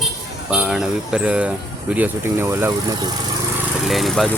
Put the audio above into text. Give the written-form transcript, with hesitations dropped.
પણ ઉપર વિડીયો શૂટિંગને એવું અલાઉડ નહોતું, એટલે એની બાજુ.